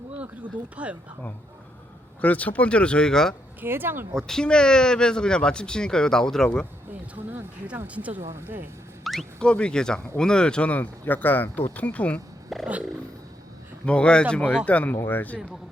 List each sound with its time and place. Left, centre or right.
0.8 s speech: centre
2.2 s speech: left
3.6 s speech: right
4.1 s speech: centre
7.2 s speech: right
8.3 s speech: right
9.1 s a sound: centre
9.4 s speech: centre
12.5 s a sound: centre
13.8 s speech: centre